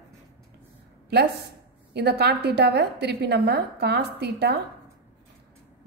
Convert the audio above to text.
Plus இந்த God தீட்டாவை திருப்பி நம்ம காஸ் தீட்டா.